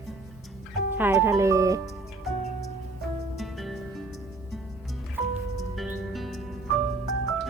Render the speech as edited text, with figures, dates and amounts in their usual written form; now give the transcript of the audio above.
ชายทะเล